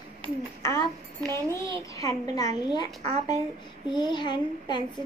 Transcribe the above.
मैंने एक हैंड बना ली है। आप ये हैंड पेंसिल।